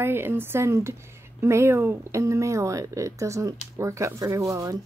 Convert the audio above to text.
And send mayo in the mail. It doesn't work out very well. And